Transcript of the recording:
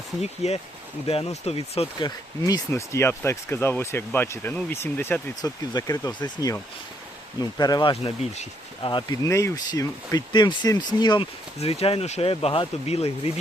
Сніг є у 90% міцності, я б так сказав, ось як бачите. Ну, 80% закрито все снігом. Ну, переважна більшість. А під тим всім снігом, звичайно, що є багато білих грибів.